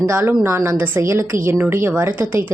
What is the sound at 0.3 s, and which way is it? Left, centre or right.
A woman's voice, right.